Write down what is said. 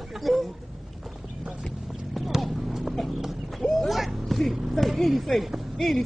What? Say any.